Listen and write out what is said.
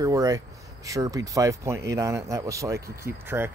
Where I sharpied 5.8 on it, that was so I could keep track